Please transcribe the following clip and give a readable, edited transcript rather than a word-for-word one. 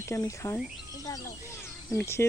আমি খাই, আমি খেয়ে।